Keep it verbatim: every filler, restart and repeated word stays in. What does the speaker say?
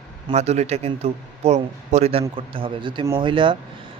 মাদুলিটা কিন্তু পরিধান করতে হবে। যদি মহিলা।